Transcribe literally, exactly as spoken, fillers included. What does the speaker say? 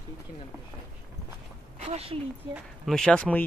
Пошлите. Ну, сейчас мы.